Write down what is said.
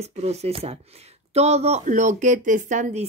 Procesar. Todo lo que te están diciendo.